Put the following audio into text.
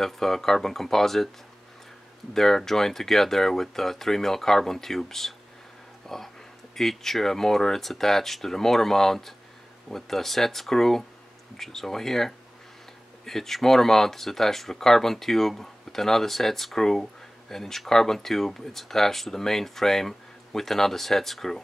Of carbon composite. They're joined together with 3 mil carbon tubes. Each motor is attached to the motor mount with the set screw, which is over here. Each motor mount is attached to the carbon tube with another set screw, and each carbon tube is attached to the main frame with another set screw.